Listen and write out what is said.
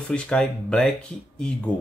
FrSky Black Eagle.